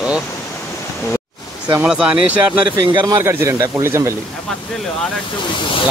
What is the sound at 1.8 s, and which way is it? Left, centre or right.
Speech, centre.